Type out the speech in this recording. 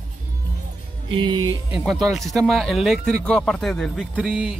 Y en cuanto al sistema eléctrico, aparte del Big Tree